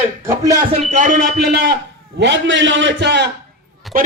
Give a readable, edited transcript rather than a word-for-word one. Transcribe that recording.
खपले असेल काढून आपल्याला वाद नाही लावायचा. पण.